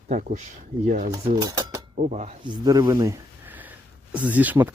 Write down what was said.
Також я з деревини, зі шматка.